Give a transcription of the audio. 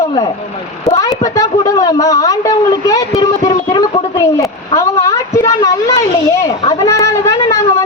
வாய்ப்பை தான் கொடுங்களேம்மா. ஆண்டவங்களுக்கே திரும்ப திரும்ப திரும்ப கொடுக்குறீங்களே, அவங்க ஆட்சி தான் நல்லா இல்லையே, அதனால தானே நாங்க.